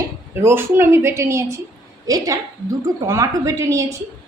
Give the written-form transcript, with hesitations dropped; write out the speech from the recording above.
রসুন আমি বেটে নিয়েছি, এটা দুটো টমাটো বেটে নিয়েছি।